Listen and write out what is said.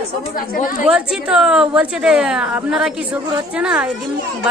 বলছি তো, বলছে যে আপনারা কি সবুর হচ্ছে না, ডিম।